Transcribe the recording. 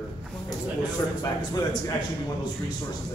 And we'll circle back, because that's actually one of those resources.